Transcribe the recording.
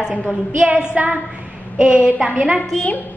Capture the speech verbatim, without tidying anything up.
Haciendo limpieza. Eh, también aquí.